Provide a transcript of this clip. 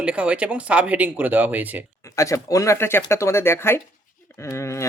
লেখা হয়েছে এবং সাব হেডিং করে দেওয়া হয়েছে। আচ্ছা, অন্য একটা চ্যাপ্টার তোমাদের দেখাই।